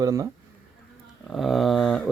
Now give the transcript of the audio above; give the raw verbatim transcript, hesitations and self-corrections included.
വരുന്ന.